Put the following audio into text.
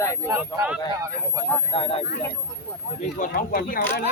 ได้ หนึ่งขวดสองขวดได้ ได้ ได้ หนึ่งขวดสองขวดพี่เอาได้เลย